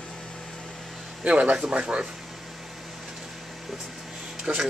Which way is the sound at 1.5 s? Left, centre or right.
Centre.